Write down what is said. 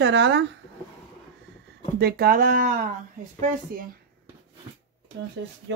Cucharada de cada especie. Entonces yo